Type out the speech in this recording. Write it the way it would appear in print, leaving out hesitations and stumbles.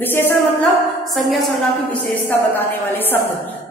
विशेषण मतलब संज्ञा सर्वनाम की विशेषता बताने वाले शब्द।